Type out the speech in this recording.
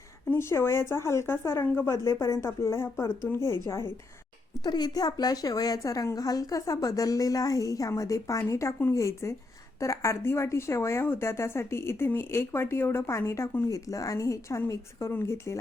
आणि शेवयाचा हलकासा रंग बदलेपर्यंत आपल्याला ह्या परतून घ्यायच्या आहेत. तर इथे आपला शेवयाचा रंग हलकासा बदललेला आहे. ह्यामध्ये पाणी टाकून घ्यायचे. तर अर्धी वाटी शेवया होत्या, त्यासाठी इथे मी एक वाटी एवढं पाणी टाकून घेतलं आणि हे छान मिक्स करून घेतलेलं.